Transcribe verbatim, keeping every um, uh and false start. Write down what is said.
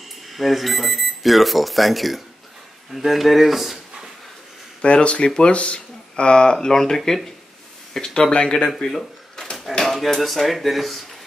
Very simple. Beautiful, thank you. And then there is pair of slippers, uh, laundry kit, extra blanket and pillow. And on the other side there is